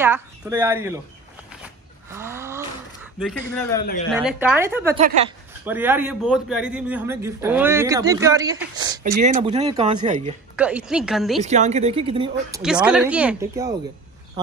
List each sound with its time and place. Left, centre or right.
0.0 s speech: centre
1.5 s a sound: centre
4.1 s speech: centre
10.5 s speech: centre
11.4 s speech: centre
12.6 s speech: centre